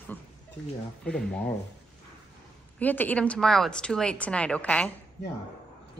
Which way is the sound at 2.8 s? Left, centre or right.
Centre.